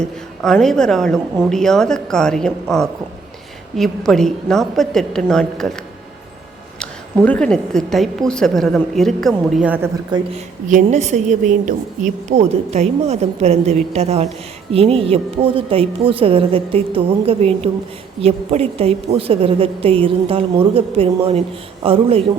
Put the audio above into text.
அனைவராலும் முடியாத காரியம் ஆகும். இப்படி 48 நாட்கள் முருகனுக்கு தைப்பூச விரதம் இருக்க முடியாதவர்கள் என்ன செய்ய வேண்டும்? இப்போது தை மாதம் பிறந்து விட்டதால் இனி எப்போது தைப்பூச விரதத்தை துவங்க வேண்டும்? எப்படி தைப்பூச விரதத்தை இருந்தால் முருகப்பெருமானின் அருளையும்